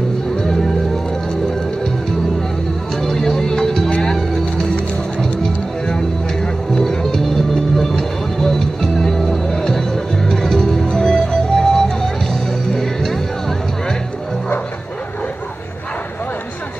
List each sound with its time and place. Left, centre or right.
0.4 s music: centre
3.0 s music: centre
6.7 s music: left
9.5 s music: left
10.9 s music: left
11.5 s music: centre